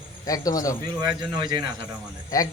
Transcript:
একদম একদম। শফিউল ভাইয়ের জন্য হয়েছে এখানে আসাটা আমাদের।